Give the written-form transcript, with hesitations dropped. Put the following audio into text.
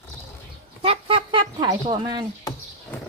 ครับครับครับ ถ่ายพ่อมานี่